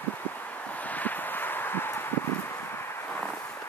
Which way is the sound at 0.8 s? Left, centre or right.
Left.